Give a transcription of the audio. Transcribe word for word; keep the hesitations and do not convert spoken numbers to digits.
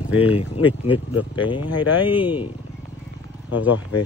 Về cũng nghịch nghịch được cái hay đấy. Thôi rồi về.